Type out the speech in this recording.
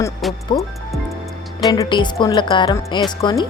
ఉప్పు, 2 టీ స్పూన్ల కారం వేసుకొని.